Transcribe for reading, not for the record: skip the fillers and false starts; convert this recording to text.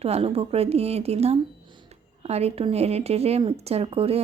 একটু আলু বোখরা দিয়ে দিলাম, আর একটু নেড়ে টেড়ে মিক্সচার করে।